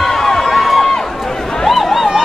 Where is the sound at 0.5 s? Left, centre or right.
Centre.